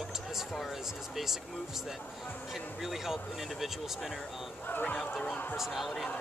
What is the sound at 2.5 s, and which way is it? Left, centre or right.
Speech, centre.